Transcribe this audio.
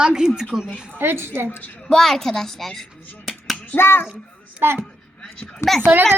Daha küçük olur. Evet işte. Bu arkadaşlar. Ben. Ben. Sonra.